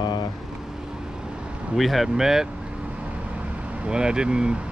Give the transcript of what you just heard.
We had met when I didn't